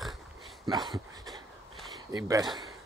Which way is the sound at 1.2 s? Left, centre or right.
Centre.